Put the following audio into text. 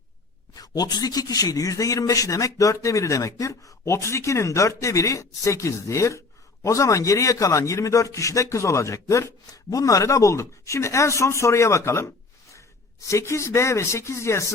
32 kişiydi. %25'i demek 4'te 1'i demektir. 32'nin 4'te 1'i 8'dir. O zaman geriye kalan 24 kişi de kız olacaktır. Bunları da bulduk. Şimdi en son soruya bakalım. 8B ve 8Y.